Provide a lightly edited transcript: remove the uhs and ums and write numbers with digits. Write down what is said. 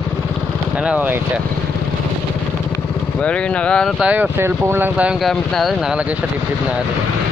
Ano, okay siya. Bali, naka ano tayo, cellphone lang tayong gamit natin, nakalagay sa dibdib natin.